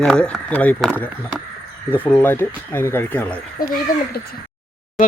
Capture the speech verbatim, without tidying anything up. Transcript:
അത് ഇളകി പോകത്തില്ല. കണ്ടോ? ഇത് ഫുള്ളായിട്ട് അതിന് കഴിക്കാനുള്ളത്. ഇതൊന്ന് പിടിച്ച്.